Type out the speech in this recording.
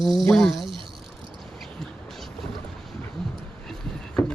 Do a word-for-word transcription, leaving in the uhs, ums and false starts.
ย